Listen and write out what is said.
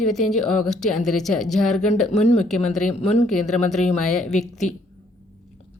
25 August അന്തരിച്ച ജാർഖണ്ഡ് മുൻ മുഖ്യമന്ത്രിയും മുൻ കേന്ദ്രമന്ത്രിയുമായ വ്യക്തി?